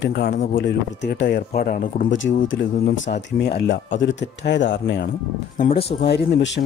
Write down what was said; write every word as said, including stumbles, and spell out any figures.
കാണുന്ന പോലെ ഒരു വൃത്തികെട്ട ഏർപ്പാടാണ്. കുടുംബജീവിതത്തിൽ ഇതൊന്നും സാധ്യമേ അല്ല. അതൊരു തെറ്റായ ധാരണയാണ്. നമ്മുടെ സ്വകാര്യ നിമിഷങ്ങൾ.